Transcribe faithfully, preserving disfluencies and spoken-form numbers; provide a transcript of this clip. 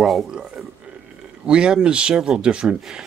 Well, we have them in several different